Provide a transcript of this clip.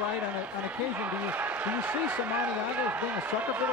Right, on occasion, do you see Samaniego as being a sucker for the